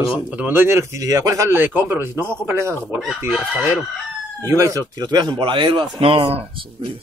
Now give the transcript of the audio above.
Cuando mandó dinero, que decía, ¿cuál le compro? Dice, no, cómprale esas, este rascadero. Y si lo tuvieras en voladero. No.